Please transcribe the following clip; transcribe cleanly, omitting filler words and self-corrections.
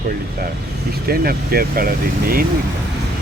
ಕೊಳ್ಳಿ sir. ಇಷ್ಟೇ ನಾವು ಕೇಳ್ಕೊಳ್ಳೋದು, ಇನ್ನೇನು ಇಲ್ಲ.